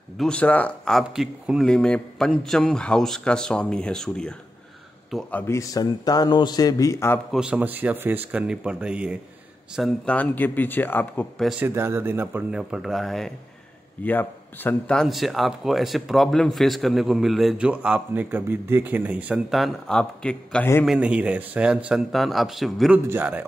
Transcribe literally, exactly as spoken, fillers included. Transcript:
दूसरा, आपकी कुंडली में पंचम हाउस का स्वामी है सूर्य, तो अभी संतानों से भी आपको समस्या फेस करनी पड़ रही है। संतान के पीछे आपको पैसे ज़्यादा देना पड़ने पड़ रहा है, या संतान से आपको ऐसे प्रॉब्लम फेस करने को मिल रहे हैं जो आपने कभी देखे नहीं। संतान आपके कहे में नहीं रहे, संतान आपसे विरुद्ध जा रहा है।